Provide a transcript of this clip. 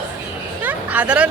ಅದರ.